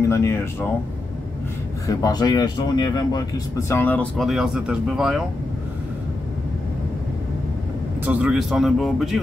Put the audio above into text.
Nie jeżdżą. Chyba że jeżdżą, nie wiem, bo jakieś specjalne rozkłady jazdy też bywają. Co z drugiej strony byłoby dziwne.